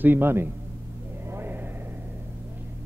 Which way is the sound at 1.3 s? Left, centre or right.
Right.